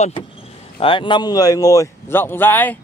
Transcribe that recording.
Đấy, 5 người ngồi rộng rãi.